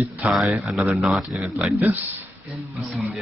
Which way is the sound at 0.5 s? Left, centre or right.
Centre.